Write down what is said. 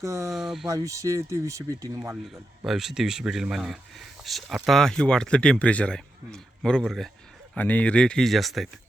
2200-2300 पेटीने माल निघाल. 2200-2300 पेटील माल निघेल. आता ही वाढतं टेम्परेचर आहे, बरोबर काय? आणि रेट ही जास्त आहेत.